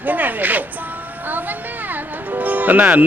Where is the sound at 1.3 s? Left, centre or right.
Right.